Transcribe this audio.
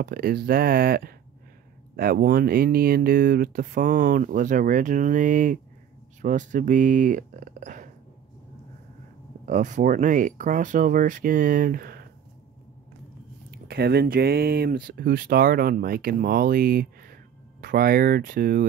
Is that that one Indian dude with the phone was originally supposed to be a Fortnite crossover skin. Kevin James, who starred on Mike and Molly prior to